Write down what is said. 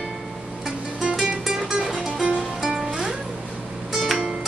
(no speech)